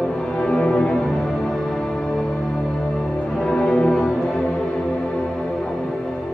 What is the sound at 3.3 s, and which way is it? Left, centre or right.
Music, centre.